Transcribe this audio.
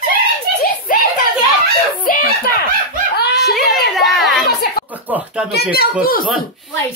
Gente, senta, senta! Tira! Cortar meu pescoço. Uai.